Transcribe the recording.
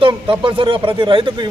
తప్పనిసరిగా ప్రతి రైతుకు.